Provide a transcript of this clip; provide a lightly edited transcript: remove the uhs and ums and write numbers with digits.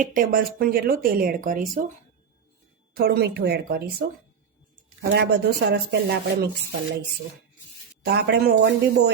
1 table spoon જેટલું તેલ add કરીશું. થોડું મીઠું એડ કરીશું. હવે આ બધું સરસ પહેલાં આપણે મિક્સ કરી લઈશું. તો આપણે મોવન બી બહુ.